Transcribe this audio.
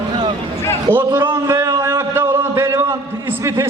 Oturan veya ayakta olan pehlivan ismi.